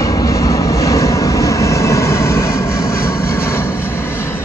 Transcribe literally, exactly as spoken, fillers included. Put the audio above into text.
(no speech)